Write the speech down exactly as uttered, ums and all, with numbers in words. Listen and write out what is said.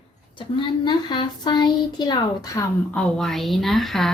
จากนั้นนะคะไส้ที่เราทำเอาไว้นะคะ